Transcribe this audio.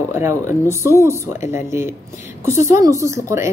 راهو النصوص والا les que ce soit النصوص القرآنية.